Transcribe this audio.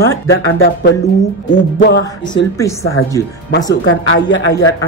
Dan anda perlu ubah sale page sahaja. Masukkan ayat-ayat.